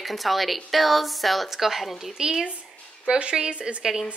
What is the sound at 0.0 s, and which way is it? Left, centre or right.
A woman's voice, centre.